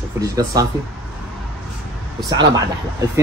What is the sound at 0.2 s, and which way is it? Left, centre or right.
Speech, centre.